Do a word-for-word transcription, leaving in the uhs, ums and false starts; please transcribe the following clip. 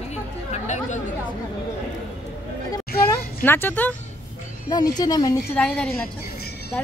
নাচো তো। না, নিচে নেমে নিচে দাঁড়িয়ে দাঁড়িয়ে নাচো।